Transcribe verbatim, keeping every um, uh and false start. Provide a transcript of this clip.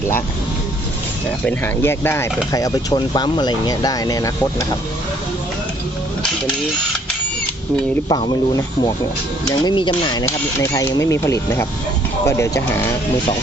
ละ นะเป็นหางแยกได้เผื่อใครเอาไปชนปั๊มอะไรเงี้ยได้ในอนาคตนะครับ ตัวนี้ มีหรือเปล่าไม่รู้นะหมวกเนี่ยยังไม่มีจำหน่ายนะครับ ในไทยยังไม่มีผลิตนะครับ ก็เดี๋ยวจะหามือสอง